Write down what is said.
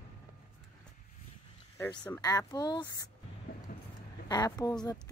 There's some apples. Apples up